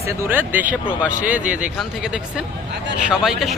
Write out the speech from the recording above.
দূরে দেশে প্রবাসে যে যেখান থেকে দেখছেন সবাইকে।